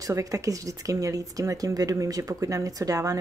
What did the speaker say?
Člověk taky vždycky měl jít s tímhletím vědomím, že pokud nám něco dává.